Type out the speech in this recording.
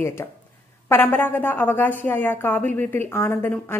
പരമ്പരാഗത അവകാശിയായ കാവിൽ വീട്ടിൽ ആനന്ദനും.